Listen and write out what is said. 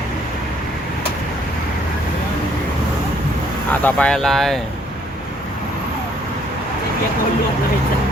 ต่อไปอะไร เรียกคนรวมเลยจ้ะ